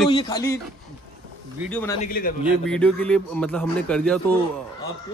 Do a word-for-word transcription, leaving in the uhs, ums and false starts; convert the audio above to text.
तो ये खाली वीडियो बनाने के लिए कर ये वीडियो के लिए मतलब हमने कर दिया तो। आपको।